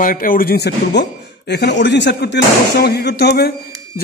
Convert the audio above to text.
একটা origin set করবো। এখানে অরিজিন সেট করতে গেলে অবশ্যই আমাকে কী করতে হবে?